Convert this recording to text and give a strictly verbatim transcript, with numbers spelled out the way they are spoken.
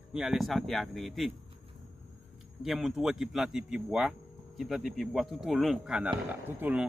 Kounye a lè sa tè a vin rete. Gen moun tou wè ki plante pye bwa, ki plante pye bwa toutolon kanal la, toutolon.